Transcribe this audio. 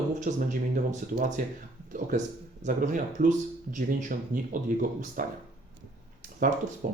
Wówczas będziemy mieli nową sytuację, okres zagrożenia plus 90 dni od jego ustania. Warto wspomnieć,